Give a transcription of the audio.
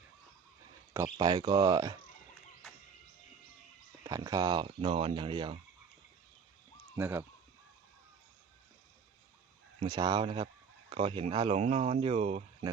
กลับไปก็ ทานข้าวนอนอย่างเดียว นะครับ เมื่อเช้านะครับ ก็เห็นอาหลงนอนอยู่นะ